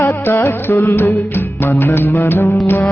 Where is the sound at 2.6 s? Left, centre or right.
Left.